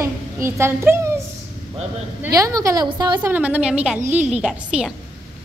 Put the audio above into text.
Y salen tres. Yo nunca la he usado, esa me la mandó mi amiga Lili García.